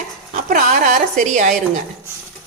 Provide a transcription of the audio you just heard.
அப்புறம் ஆற ஆற சரி ஆயிருங்க.